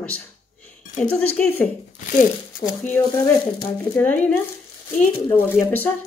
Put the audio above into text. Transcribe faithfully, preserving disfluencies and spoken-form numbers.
Masa. Entonces, ¿qué hice? Que cogí otra vez el paquete de harina y lo volví a pesar.